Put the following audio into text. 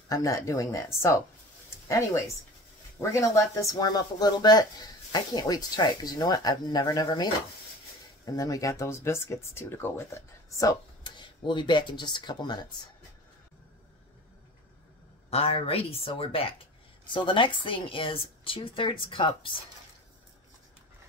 I'm not doing that. So anyways, we're going to let this warm up a little bit. I can't wait to try it because you know what? I've never, never made it. And then we got those biscuits too to go with it. So we'll be back in just a couple minutes. Alrighty, so we're back. So the next thing is 2/3 cups.